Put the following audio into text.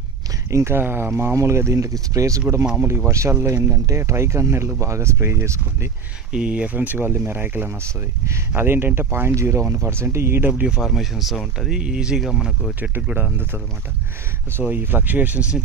ఇంకా మామూలుగా దీంట్లోకి స్ప్రేస్ కూడా మామూలు ఈ వర్షాల్లో ఏంటంటే ట్రై కంటైనర్లు బాగా స్ప్రే చేసుకోండి. ఈ ఎఫ్ఎంసి వాళ్ళది మెరాకిల్ అని వస్తుంది. అదేంటంటే 0.01% EW formations ఉంటుంది, ఈజీగా మనకు చెట్టుకు కూడా అందుతుంది అనమాట. సో ఈ ఫ్లక్చుయేషన్స్ని